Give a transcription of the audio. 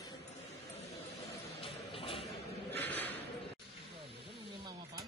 那个你慢慢搬。